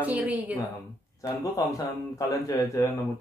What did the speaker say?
Kiri gitu. Nah, saranku kalau misalnya kalian cewek-cewek nemu.